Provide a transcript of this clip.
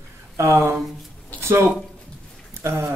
So.